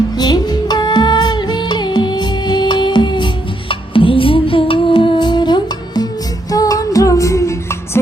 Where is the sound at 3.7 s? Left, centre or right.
Left.